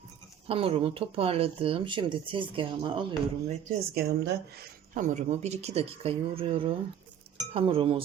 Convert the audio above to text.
Hamurumu toparladım. Şimdi tezgahıma alıyorum ve tezgahımda hamurumu 1-2 dakika yoğuruyorum. Hamurumu